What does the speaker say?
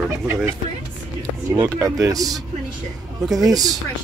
Look at this. Look at this. Look at this.